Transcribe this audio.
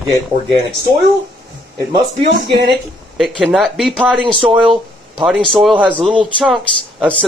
Get organic soil. It must be organic. It cannot be potting soil. Potting soil has little chunks of